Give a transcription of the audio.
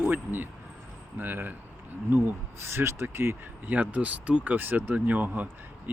Сьогодні, ну, все ж таки я достукався до нього.